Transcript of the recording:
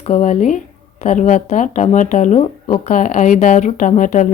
తర్వాత టమాటాలు ఒక 5-6 టమాటాలు.